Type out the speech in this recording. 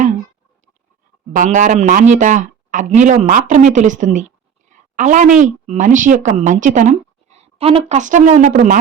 బంగారం నాణ్యత అగ్నిలో మాత్రమే తెలుస్తుంది. అలానే మనిషి యొక్క మంచితనం తాను కష్టంలో ఉన్నప్పుడు.